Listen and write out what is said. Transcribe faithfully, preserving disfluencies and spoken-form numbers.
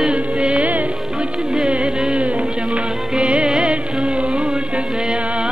से कुछ देर चमके टूट गया।